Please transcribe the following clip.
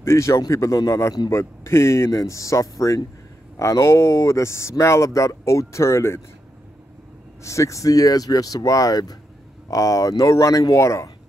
These young people don't know nothing but pain and suffering. And oh, the smell of that old toilet. 60 years we have survived. No running water.